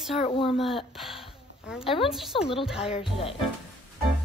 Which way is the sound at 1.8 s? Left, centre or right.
Centre.